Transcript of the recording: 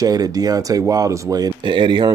At Deontay Wilder's way, and Eddie Hearn.